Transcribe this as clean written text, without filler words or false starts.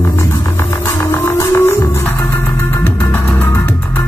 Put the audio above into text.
(no speech)